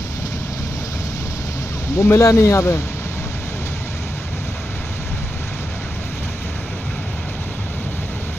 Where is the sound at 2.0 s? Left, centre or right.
Left.